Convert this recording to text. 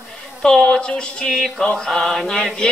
Po cóż ci, kochanie,